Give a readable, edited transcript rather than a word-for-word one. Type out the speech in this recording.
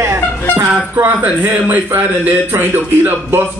Pass cross and hear my father in there trying to either bust.